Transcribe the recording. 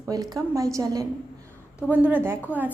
Welcome my channel. তো বন্ধুরা দেখো, আজ